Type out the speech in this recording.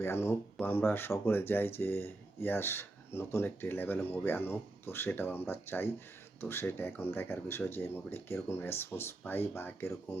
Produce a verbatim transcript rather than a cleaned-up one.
আনুক। তো আমরা সকলে চাই যে ইয়াশ নতুন একটি লেভেলে মুভি আনুক, তো সেটাও আমরা চাই। তো সেটা এখন দেখার বিষয় যে মুভিটি কীরকম রেসপন্স পাই বা কীরকম।